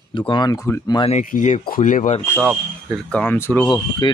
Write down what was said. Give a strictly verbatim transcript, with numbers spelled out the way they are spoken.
दुकान खुल माने कि ये खुले वर्कशॉप, फिर काम शुरू हो फिर।